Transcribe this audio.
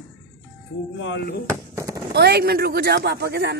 फूक मार लो। ओ एक मिनट रुको जाओ, पापा के सामने।